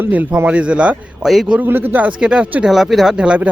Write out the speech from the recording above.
নীলফামারী জেলা। এই গরুগুলো কিন্তু আজকে এটা হচ্ছে ঢেলাপির হাট। ঢেলাপির।